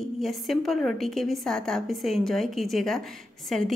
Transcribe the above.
या सिंपल रोटी के भी साथ आप इसे एंजॉय कीजिएगा। सर्दी।